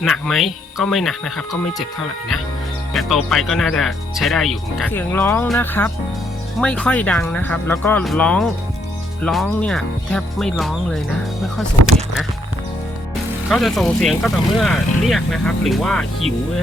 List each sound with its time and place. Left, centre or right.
0.0 s speech: centre
2.9 s speech: centre
11.9 s speech: right
13.5 s speech: centre